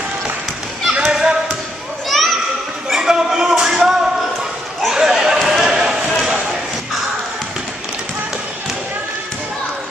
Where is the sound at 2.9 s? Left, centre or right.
Centre.